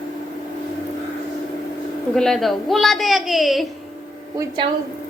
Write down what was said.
গোলা দাও, গোলা দে আগে। ওই চামচ।